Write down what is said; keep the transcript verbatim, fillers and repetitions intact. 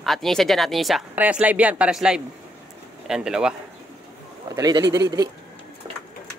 Atin yung isa dyan, atin yung isa. Parehas live yan, parehas live. Ayan, dalawa. O, dali, dali, dali, dali.